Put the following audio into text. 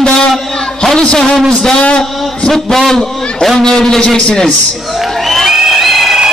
Halı sahamızda futbol oynayabileceksiniz.